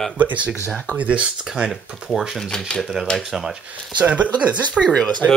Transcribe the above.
But it's exactly this kind of proportions and shit that I like so much. So, but look at this. This is pretty realistic.